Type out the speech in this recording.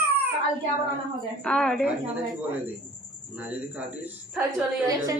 কালকে আবার আনা হবে। আরে। কাটবি নাকি বলে দে, না যদি কাটিস। তাই চলে যাচ্ছে।